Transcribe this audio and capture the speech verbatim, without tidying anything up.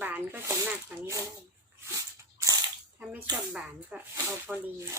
หวานก็ใส่มากกว่านี้ก็ได้ ถ้าไม่ชอบหวานก็เอาพอดี